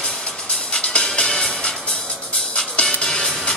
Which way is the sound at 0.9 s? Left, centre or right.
Left.